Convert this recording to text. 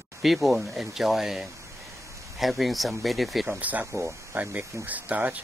People enjoy having some benefit from sago by making starch.